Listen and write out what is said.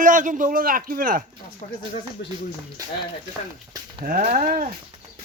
কিন্তু ওগুলো আটকিবে না। হ্যাঁ।